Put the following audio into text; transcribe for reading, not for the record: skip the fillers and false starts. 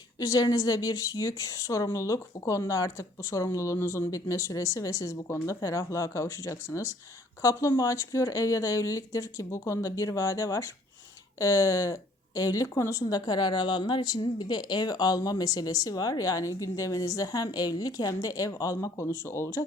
Üzerinizde bir yük, sorumluluk. Bu konuda artık bu sorumluluğunuzun bitme süresi ve siz bu konuda ferahlığa kavuşacaksınız. Kaplumbağa çıkıyor, ev ya da evliliktir ki bu konuda bir vade var. Evlilik konusunda karar alanlar için bir de ev alma meselesi var. Yani gündeminizde hem evlilik hem de ev alma konusu olacak.